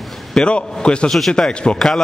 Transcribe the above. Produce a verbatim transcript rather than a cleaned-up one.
Però questa società Expo cala.